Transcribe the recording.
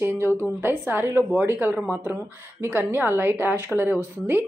Change అవుతూ ఉంటాయి. శారీలో బాడీ కలర్ మాత్రం మీకు అన్నీ ఆ లైట్ యాష్ కలరే వస్తుంది.